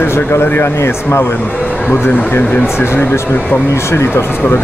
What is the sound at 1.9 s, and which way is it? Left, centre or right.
Speech, left.